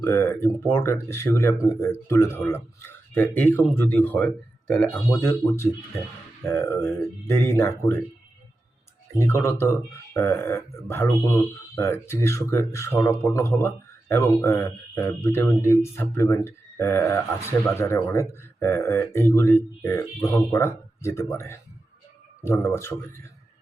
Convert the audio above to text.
Important সেগুলি আপনি তুলে ধরলাম। তা এইরকম যদি হয় তাহলে আমাদের উচিত দেরি না করে নিকটত ভালো কোনো চিকিৎসকের শরণাপন্ন হওয়া এবং vitamin D supplement আছে বাজারে অনেক, এইগুলি গ্রহণ করা যেতে পারে। ধন্যবাদ সবাইকে।